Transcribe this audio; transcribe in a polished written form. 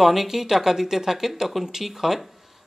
অনেকেই টাকা দিতে থাকেন, তখন ঠিক হয়।